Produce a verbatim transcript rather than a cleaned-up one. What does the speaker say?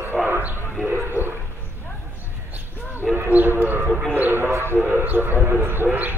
Orfan de război. Pentru un copil rămas orfan de război.